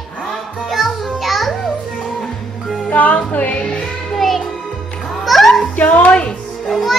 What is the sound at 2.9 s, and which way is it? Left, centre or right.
Music, left.